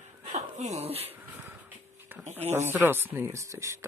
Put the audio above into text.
Tak, zazdrosny jesteś.